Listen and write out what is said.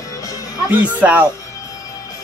Peace out.